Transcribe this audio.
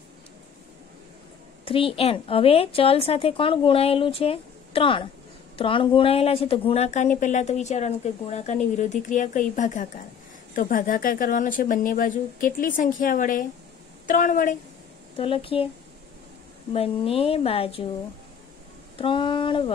3n. હવે ચલ સાથે કોણ ગુણાયેલું છે? ત્રણ. ત્રણ ગુણાયેલા છે, તો ગુણાકારની પહેલા તો વિચારવાનું કે ગુણાકારની વિરોધી ક્રિયા કઈ? ભાગાકાર. તો ભાગાકાર કરવાનો છે બંને બાજુ. કેટલી સંખ્યા વડે? ત્રણ વડે. તો લખીએ, બંને બાજુ ત્રણ.